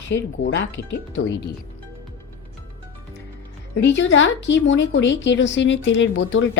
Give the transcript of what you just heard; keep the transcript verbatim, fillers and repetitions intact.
গোড়া কেটে তৈরি। ঋজুদা কি মনে করে কেরোসিনের তেলের বোতলটা।